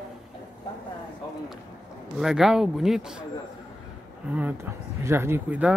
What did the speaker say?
Legal, bonito. Pronto. Jardim cuidado.